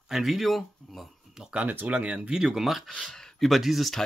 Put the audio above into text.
Ein Video, noch gar nicht so lange her, ein Video gemacht über dieses Teil.